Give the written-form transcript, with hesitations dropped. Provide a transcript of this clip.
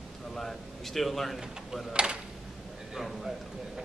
A lot. We still learning, but grown a lot though.